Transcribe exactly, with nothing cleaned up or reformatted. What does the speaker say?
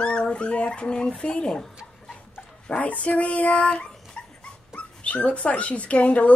For the afternoon feeding. Right, Sarita? She looks like she's gained a little.